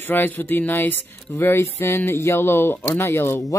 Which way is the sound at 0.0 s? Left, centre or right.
Left.